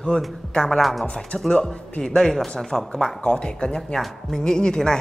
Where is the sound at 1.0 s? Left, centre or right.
Centre.